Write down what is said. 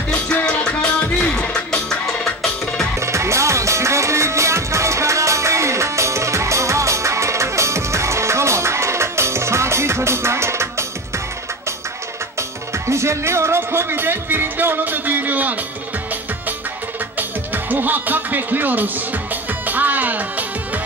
DJ Karani. Ya Sinedri Karani. Aha. Solo. Sakin çocuklar. 150 euro komiden birinde onun da düğünü var. Muhakkak bekliyoruz. Ha.